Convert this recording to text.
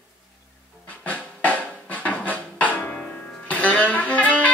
(no speech)